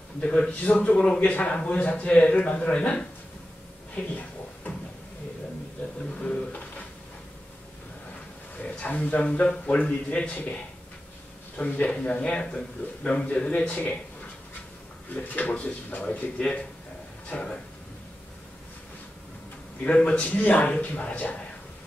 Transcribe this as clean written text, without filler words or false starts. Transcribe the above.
근데 그 지속적으로 그게 잘 안 보이는 사태를 만들어내면 폐기하고 이런 어떤 그 잠정적 원리들의 체계, 존재 해명의 어떤 그 명제들의 체계 이렇게 볼 수 있습니다. 와이티티의 철학은 이건 뭐 진리야 이렇게 말하지 않아요.